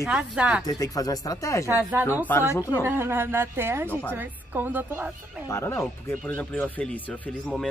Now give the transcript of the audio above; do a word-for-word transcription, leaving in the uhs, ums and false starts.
Casar. Tem, tem que fazer uma estratégia. Casar não, não só aqui junto, não. Na, na, na terra, gente, não para. Mas como do outro lado também. Para não, porque, por exemplo, eu e a Felícia, eu e a Felícia, momento.